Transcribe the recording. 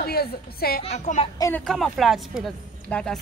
Always say I come at any camouflage spray that I.